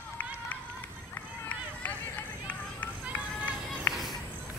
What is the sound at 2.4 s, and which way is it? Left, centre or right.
Children playing, left.